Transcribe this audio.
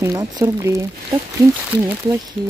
17 рублей. Так, в принципе, неплохие.